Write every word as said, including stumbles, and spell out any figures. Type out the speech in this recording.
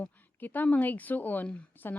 Kita mga igsuon sa.